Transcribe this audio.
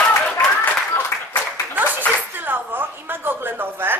Nosi się stylowo i ma gogle nowe.